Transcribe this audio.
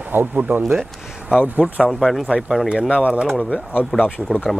Output வந்து output 7.1 5.1 என்னவாக இருந்தாலும் உங்களுக்கு அவுட்புட் ஆப்ஷன் கொடுக்குற மாதிரி.